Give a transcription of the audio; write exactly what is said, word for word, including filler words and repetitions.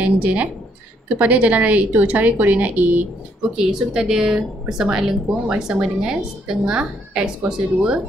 Tangent eh kepada jalan raya itu, cari koordinat A. Okey, so kita ada persamaan lengkung Y sama dengan setengah X kuasa dua.